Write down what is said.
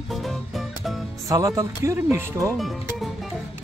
Salatalık diyorum ya işte oğlum.